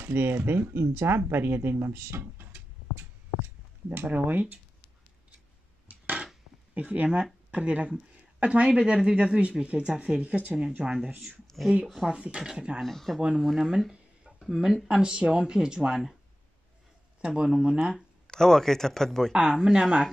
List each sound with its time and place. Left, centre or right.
0.0 s speech: right
2.3 s a sound: right
3.9 s speech: right
6.7 s speech: right
11.6 s speech: centre
12.1 s speech: centre
12.8 s speech: centre
13.4 s speech: centre
17.2 s speech: centre
18.2 s speech: centre
19.6 s speech: centre